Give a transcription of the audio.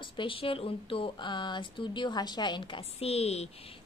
Special untuk Studio Hasha and Kasih.